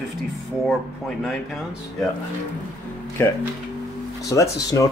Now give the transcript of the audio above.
54.9 pounds? Yeah. Okay. So that's the snow.